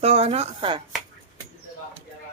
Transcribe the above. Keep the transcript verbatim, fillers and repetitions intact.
ต่อเนาะค่ะ